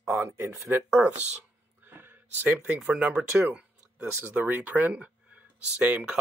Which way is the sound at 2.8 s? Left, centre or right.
Centre.